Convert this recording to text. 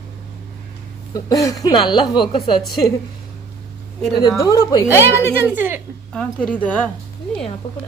நல்லா ஃபோக்கஸ் ஆச்சு. கொஞ்சம் தூரம் போய். தெரியுதா? இல்லையே, அப்ப கூட.